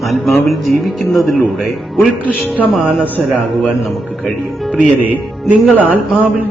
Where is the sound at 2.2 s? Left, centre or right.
Left.